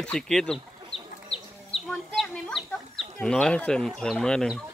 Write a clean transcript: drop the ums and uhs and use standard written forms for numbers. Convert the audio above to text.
Chiquito. Monté, me monto. No, ese se mueren.